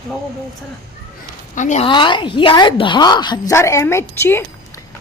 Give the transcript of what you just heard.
बघू बघू, चला. आणि ही आहे 10,000 mAhची.